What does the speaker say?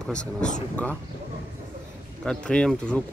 Presque na suka. Quatrième toujours.